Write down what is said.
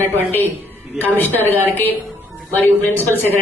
Commissioner గారికి మరియు principal secretary.